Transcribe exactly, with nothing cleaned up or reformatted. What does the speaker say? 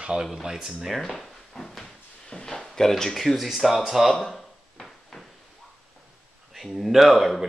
Hollywood lights in there. Got a jacuzzi style tub. I know everybody